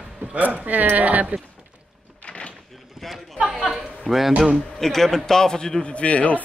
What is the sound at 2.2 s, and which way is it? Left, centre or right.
Door, left.